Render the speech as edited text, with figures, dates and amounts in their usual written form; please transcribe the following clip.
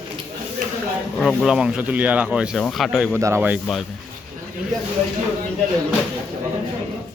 সবগুলা মাংস তুলিয়া রাখা হয়েছে, এখন কাটা হইব ধারাবাহিকভাবে।